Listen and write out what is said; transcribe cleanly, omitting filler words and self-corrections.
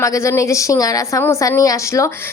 আমাদের জন্য এই যে সিঙ্গারা সামোসা নিয়ে আসলো।